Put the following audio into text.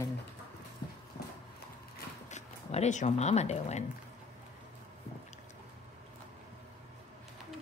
What is your mama doing?